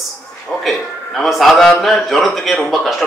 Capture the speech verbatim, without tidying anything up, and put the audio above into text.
Okay, நம்ம சாதாரண ஜுரத்துக்கே ரொம்ப கஷ்டம்.